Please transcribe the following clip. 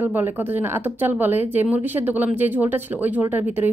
বলে, কতজন আতপ চাল বলে, যে মুরগি সেদ্ধ করলাম যে ঝোলটা ছিল ওই ঝোলটার ভিতরেই।